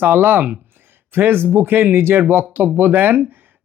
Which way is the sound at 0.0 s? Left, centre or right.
Right.